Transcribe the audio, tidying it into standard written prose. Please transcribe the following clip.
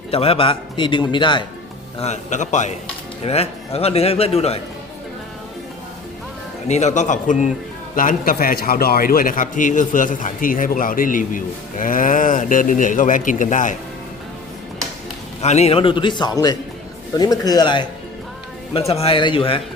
จับไว้ให้ปะนี่ดึงมันไม่ได้ แล้วก็ปล่อย เห็นไหมแล้วก็ดึงให้เพื่อนดูหน่อย อันนี้เราต้องขอบคุณร้านกาแฟชาวดอยด้วยนะครับ ที่เอื้อเฟื้อสถานที่ให้พวกเราได้รีวิวเดินเหนื่อยๆก็แวะกินกันได้ นี่เรามาดูตัวที่สองเลย ตัวนี้มันคืออะไร มันสะพายอะไรอยู่ฮะ